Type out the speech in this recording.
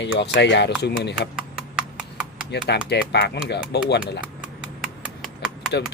หยอกใส่ยาดอกซุมื้อนี้ครับ อย่าตามใจปากมันก็บ่อ้วนแล้วล่ะ